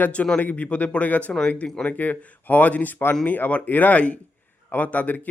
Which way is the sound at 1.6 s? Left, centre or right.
Centre.